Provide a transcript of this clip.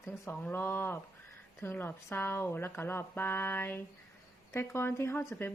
ถึงสองรอบ ถึงรอบเช้าแล้วก็รอบบ่าย แต่ก่อนที่เราจะไป